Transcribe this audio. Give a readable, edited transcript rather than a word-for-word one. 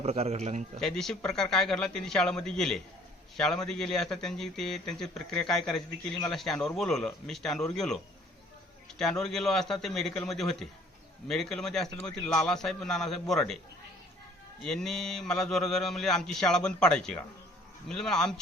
प्रकार घडला नेमका? त्या दिवशी प्रकार काय घडला, त्यांनी शाळेमध्ये गेले. शाळेमध्ये गेले असता त्यांची प्रक्रिया काय करायची ती केली. मला स्टँडवर बोलवलं. मी स्टँडवर गेलो. स्टँडवर गेलो असता ते मेडिकलमध्ये होते. मेडिकलमध्ये असताना मग ते लालासाहेब नानासाहेब बोराडे यांनी मला जोराजोरात म्हणजे आमची शाळा बंद पाडायची का? म्हणजे मला आमची.